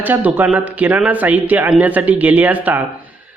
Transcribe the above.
दुकानात किराणा साहित्य आणण्यासाठी गेले असता.